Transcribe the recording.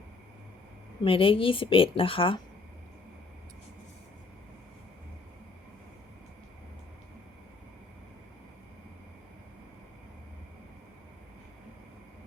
หมายเลข21นะคะ